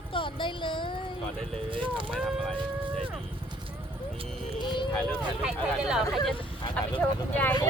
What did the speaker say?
กอดได้เลย กอดได้เลยทำไม่ทำอะไรใจดี นี่ถ่ายรูปถ่ายรูป ใครจะหล่อใครจะ ถ่ายรูปถ่ายรูป คุณยาย